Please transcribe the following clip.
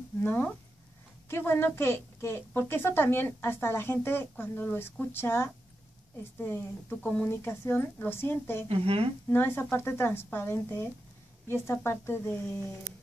¿No? Qué bueno que, porque eso también hasta la gente cuando lo escucha, tu comunicación lo siente, ¿no? Esa parte transparente y esta parte de.